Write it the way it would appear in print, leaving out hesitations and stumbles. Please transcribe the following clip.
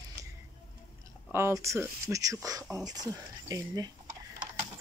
6,5, 6,50.